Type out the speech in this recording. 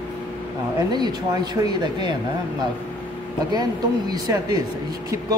And then you try trade again. Now, again, don't reset this. You keep going.